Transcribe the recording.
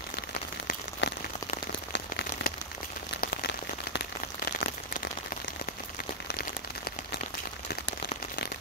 (no speech)